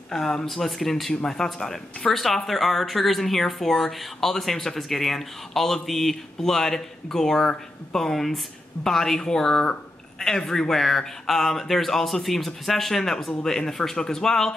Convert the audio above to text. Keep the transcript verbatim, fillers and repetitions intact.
Um, so let's get into my thoughts about it. First off, there are triggers in here for all the same stuff as Gideon. All of the blood, gore, bones, body horror everywhere. Um, there's also themes of possession that was a little bit in the first book as well.